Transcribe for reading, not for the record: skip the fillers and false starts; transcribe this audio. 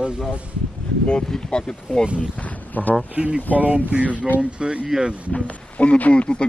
Leżak, błotnik, pakiet chłodnik. Aha. Silnik palący, jeżdżący i jezdny. One były tutaj.